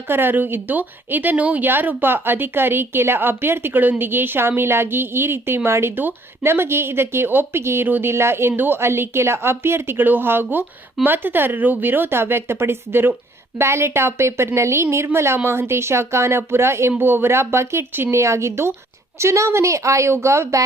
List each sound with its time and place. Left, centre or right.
0.1 s a woman's voice: right